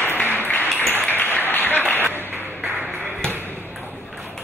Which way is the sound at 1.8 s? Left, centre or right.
Left.